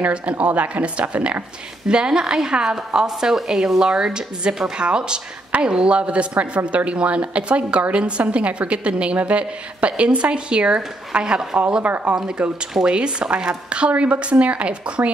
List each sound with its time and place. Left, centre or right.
0.1 s speech: right
1.9 s a woman's voice: right
3.8 s a woman's voice: centre
11.8 s speech: right
12.8 s a woman's voice: right